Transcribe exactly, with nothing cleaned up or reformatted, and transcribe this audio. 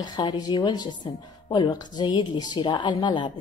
الخارجي والجسم، والوقت جيد لشراء الملابس.